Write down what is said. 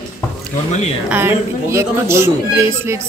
Normally है। And ये कुछ ब्रेसलेट्स।